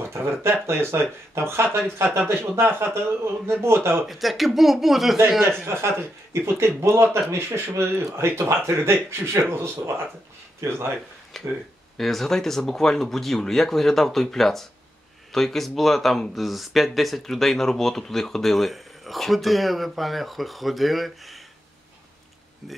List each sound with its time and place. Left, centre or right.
0.0 s speech: right
4.0 s speech: centre
5.6 s speech: right
11.3 s speech: centre
22.6 s speech: centre